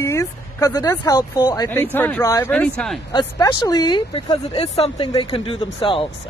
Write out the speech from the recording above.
Because it is helpful, I think, for drivers. Anytime. Especially because it is something they can do themselves.